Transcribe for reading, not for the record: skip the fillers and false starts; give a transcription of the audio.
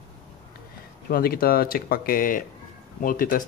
Cuma nanti kita cek pakai multitester.